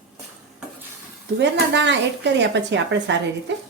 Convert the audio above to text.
તુવેરના દાણા એડ કર્યા પછી આપણે સારી રીતે